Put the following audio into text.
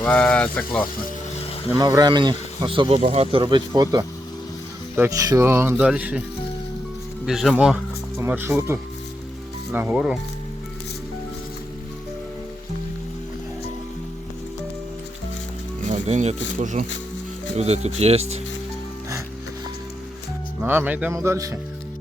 Але це класно. Нема времени особо багато робити фото. Так що далі біжимо по маршруту на гору. Ну, один я тут хожу, люди тут є. Ну а ми йдемо далі.